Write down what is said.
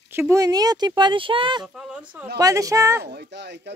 Que bonito, e pode deixar. Só falando só. Pode deixar. Não, aí tá.